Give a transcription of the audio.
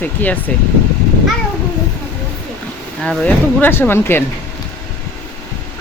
কি আছে? আর এত গুড়া সাবান কেন?